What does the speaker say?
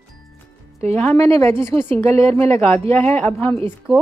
तो यहाँ मैंने वेजेस को सिंगल लेयर में लगा दिया है। अब हम इसको